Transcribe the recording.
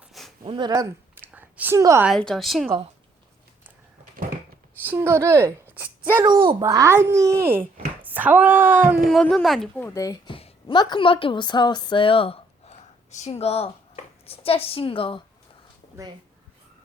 오늘은 신거 알죠? 신거. 신거를 진짜로 많이 사온 거는 아니고, 네. 이만큼밖에 못 사왔어요. 신거. 진짜 신거. 네.